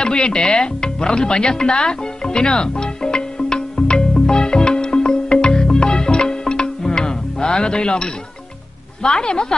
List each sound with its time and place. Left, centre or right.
0.0 s speech: left
3.8 s music: left
9.0 s a woman's voice: left